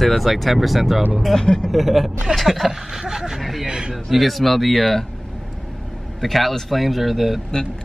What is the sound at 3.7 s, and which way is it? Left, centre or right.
Speech, right.